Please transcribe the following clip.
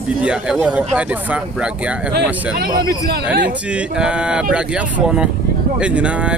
Biribi a ɛwɔ hɔ de fa Bragea ho asɛm. Ɛno nti Brageafoɔ no nyinaa.